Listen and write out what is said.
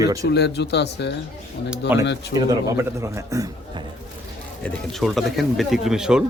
চুলের জুতা আছে, অনেক ধরনের চুল। এটা ধরো বাবাটা ধরো, হ্যাঁ হ্যাঁ, এই দেখেন শোলটা দেখেন, ব্যতিক্রমী শোল।